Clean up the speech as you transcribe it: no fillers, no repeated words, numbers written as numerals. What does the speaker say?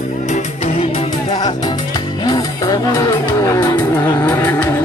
And I, you.